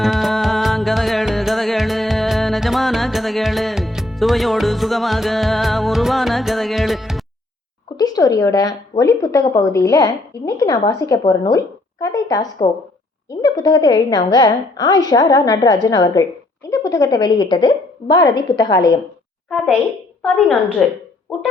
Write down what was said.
கதகேளு கதகேளு நிஜமான கதகேளு, சுவையோடு சுகமாக உருவான கதகேளு. குட்டி ஸ்டோரியோட ஒலி புத்தக பகுதியில் இன்னைக்கு நான் வாசிக்க போகிற நூல் கதை டாஸ்கோ. இந்த புத்தகத்தை எழுதினவங்க ஆயிஷா ரா நடராஜன் அவர்கள். இந்த புத்தகத்தை வெளியிட்டது பாரதி புத்தகாலயம். கதை 11. உட்ட.